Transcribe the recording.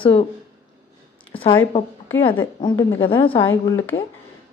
సాయి పప్పుకి అదే ఉంటుంది కదా సాయి గుళ్ళకి.